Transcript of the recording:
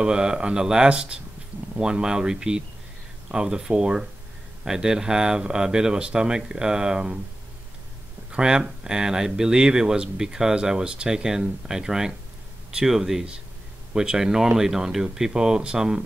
On the last 1 mile repeat of the 4, I did have a bit of a stomach cramp, and I believe it was because I drank 2 of these, which I normally don't do. Some